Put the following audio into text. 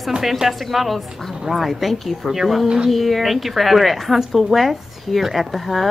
Some fantastic models. All right, thank you for being here. Thank you for having us. We're at Huntsville West here at the Hub.